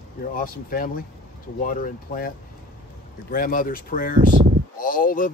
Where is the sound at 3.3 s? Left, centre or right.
Left.